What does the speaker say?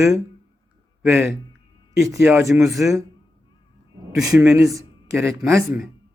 Ve ihtiyacımızı düşünmeniz gerekmez mi?